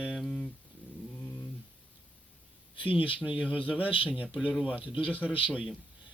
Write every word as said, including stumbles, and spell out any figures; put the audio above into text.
м, фінішного його завершення полірувати дуже хорошо їм.